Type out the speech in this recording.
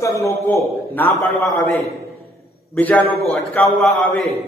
લોકો ના પાડવા આવે, બીજા લોકો અટકાવવા આવે.